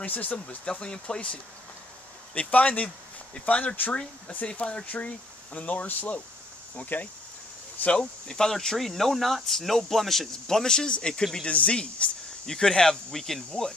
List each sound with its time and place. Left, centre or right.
0.0 s speech: left
0.7 s speech: centre